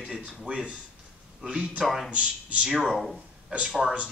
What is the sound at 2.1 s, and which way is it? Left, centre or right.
Speech, right.